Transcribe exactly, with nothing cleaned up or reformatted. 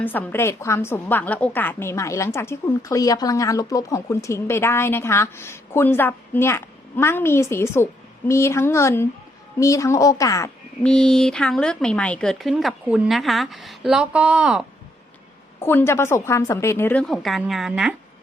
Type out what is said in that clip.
สำเร็จความสมหวังและโอกาสใหม่ๆ หลังจากที่คุณเคลียร์พลังงานลบๆของคุณทิ้งไปได้นะคะ คุณจะเนี่ยมั่งมีสีสุข มีทั้งเงิน มีทั้งโอกาส มีทางเลือกใหม่ ๆ เกิดขึ้นกับคุณนะคะ แล้วก็ คุณจะประสบความสำเร็จในเรื่องของการงานนะ